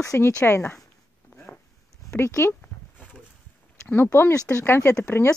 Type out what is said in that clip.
Нечаянно. Да? Прикинь? Какой? Ну, помнишь, ты же конфеты принес.